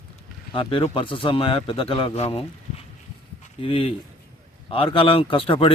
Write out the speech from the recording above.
నా పేరు పరససమ్మయ్య, పెద్దకల గ్రామం. ఇది ఆరుకాలం కష్టపడి.